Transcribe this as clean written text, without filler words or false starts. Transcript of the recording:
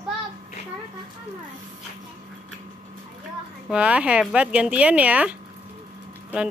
Wah, hebat, gantian ya.